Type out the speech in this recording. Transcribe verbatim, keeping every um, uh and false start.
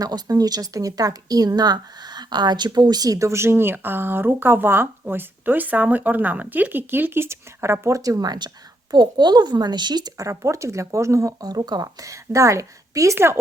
На основній частині, так і на чи по усій довжині рукава, ось той самий орнамент, тільки кількість рапортів менша. По колу в мене шість рапортів для кожного рукава. Далі, після